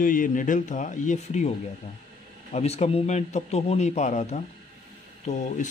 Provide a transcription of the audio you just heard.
जो ये निडल था ये फ्री हो गया था। अब इसका मूवमेंट तब तो हो नहीं पा रहा था, तो इस।